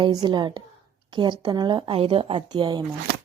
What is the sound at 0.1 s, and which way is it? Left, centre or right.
A woman's voice, right.